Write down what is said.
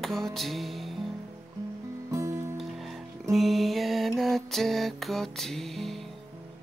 אותי? מי ינתק אותי?